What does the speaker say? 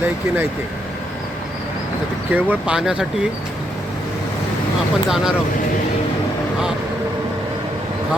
आहे की नाही ते. तर ते केवळ पाहण्यासाठी आपण जाणार आहोत. हा.